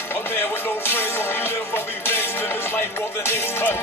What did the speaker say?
A man with no friends only live for revenge, live his life off the his cut.